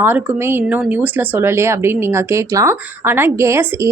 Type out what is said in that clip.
யாருக்குமே இன்னும் நியூஸில் சொல்லலையே அப்படின்னு நீங்கள் கேட்கலாம். ஆனால் கேஸ்.